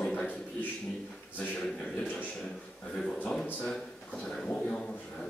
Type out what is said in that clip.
I takie pieśni ze średniowiecza się wywodzące, które mówią, że